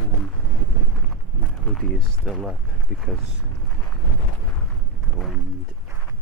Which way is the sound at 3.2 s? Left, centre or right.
Right.